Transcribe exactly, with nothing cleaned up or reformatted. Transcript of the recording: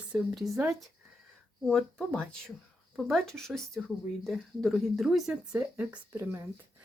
Все обрізати. От, побачу. Побачу, що з цього вийде. Дорогі друзі, це експеримент.